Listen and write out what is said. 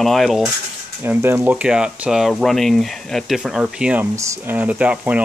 On idle, and then look at running at different RPMs, and at that point